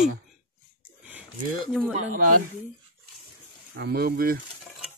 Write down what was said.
វា ខ្ញុំមិនដឹង អាមើមវា។